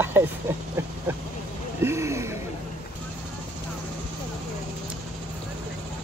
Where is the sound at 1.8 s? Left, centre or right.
Centre.